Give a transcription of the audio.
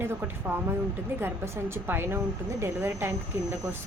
అనేది ఒకటి ఫామ్ అయి ఉంటుంది, గర్భసంచి పైన ఉంటుంది, డెలివరీ టైంకి కిందకు వస్తుంది.